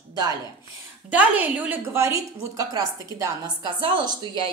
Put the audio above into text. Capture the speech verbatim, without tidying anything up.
Далее. Далее Лёля говорит, вот как раз-таки, да, она сказала, что я